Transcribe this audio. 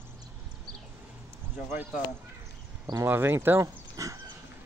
Já vai estar. Vamos lá ver então.